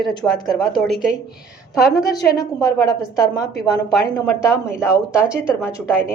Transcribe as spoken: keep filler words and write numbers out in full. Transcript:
રજૂઆત કરવા દોડી ગઈ. ભાવનગર શહેરના કુંભારવાડા વિસ્તારમાં પીવાનું પાણી ન મળતા મહિલાઓ તાજેતરમાં ચૂંટાઈને.